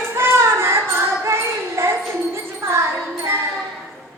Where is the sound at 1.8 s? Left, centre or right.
Right.